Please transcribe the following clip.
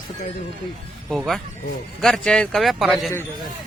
काय तर होतंय. हो का? हो. घरचे आहेत का व्यापाराचे?